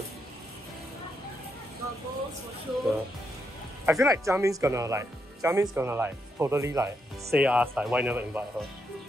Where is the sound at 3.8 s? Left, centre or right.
Centre.